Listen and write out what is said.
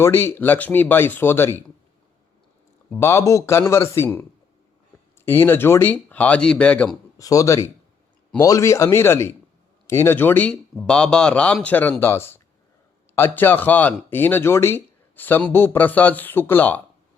జోడి లక్ష్మీబాయి సోదరి. బాబు కన్వర్ సింగ్, ఈయన జోడి హాజీ బేగం సోదరి. మౌల్వీ అమీర్ అలీ, ఈయన జోడి బాబా రామ్ చరణ్ దాస్. అచ్చా ఖాన్, ఈయన జోడి శంభు ప్రసాద్ శుక్లా.